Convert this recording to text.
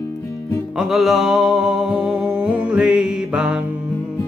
On the lonely bank.